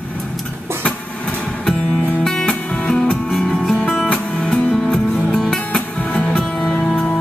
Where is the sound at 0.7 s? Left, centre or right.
Right.